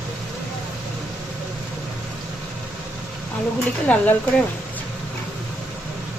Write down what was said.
আলুগুলিকে লাল লাল করে ভাজছি।